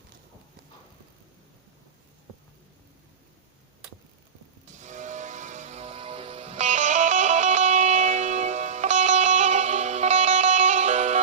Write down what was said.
(no speech)